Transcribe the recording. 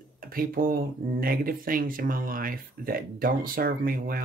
People, negative things in my life that don't serve me well.